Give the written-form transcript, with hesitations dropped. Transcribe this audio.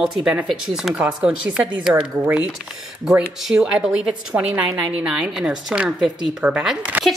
Multi-benefit chews from Costco, and she said these are a great, great chew. I believe it's $29.99, and there's 250 per bag.